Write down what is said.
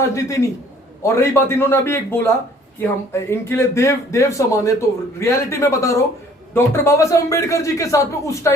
राजनीति नहीं। और रही बात, इन्होंने अभी एक बोला कि हम इनके लिए देव देव समान है, तो रियलिटी में बता रहा हूं, डॉक्टर बाबा साहब अम्बेडकर जी के साथ में उस टाइम।